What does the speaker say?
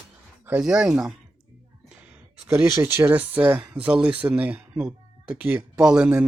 Хазяїна. Скоріше через це залисини, ну, такі палини.